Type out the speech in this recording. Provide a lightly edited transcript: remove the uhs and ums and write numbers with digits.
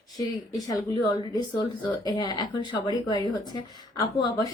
এই শালগুলি already sold. এখন সবারই কোয়ারি হচ্ছে, আপু আবার।